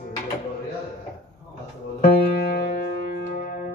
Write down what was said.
Hur den började där. Att det var.